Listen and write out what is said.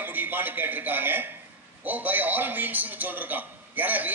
முடியுமான்னு கேட்டிருக்காங்க. ஓ, by all மீன்ஸ்னு சொல்லிருக்கான். ஏன்னா.